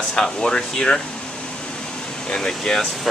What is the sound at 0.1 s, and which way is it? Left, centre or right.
Speech, centre.